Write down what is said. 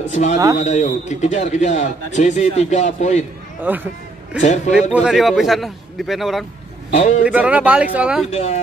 Semangat di Madayo. Kejar, kejar. Selisih 3 poin. Ripu tadi wapisan di pena orang. Liberona balik soalnya.